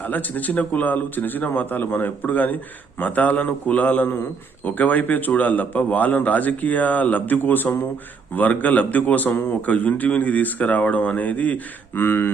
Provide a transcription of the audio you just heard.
అలా చిన్న చిన్న కులాలు, చిన్న చిన్న మతాలు, మనం ఎప్పుడు కానీ మతాలను కులాలను ఒకవైపే చూడాలి తప్ప వాళ్ళని రాజకీయ లబ్ధి కోసము, వర్గ లబ్ధి కోసము ఒక యూనిటీ మీదకి తీసుకురావడం అనేది.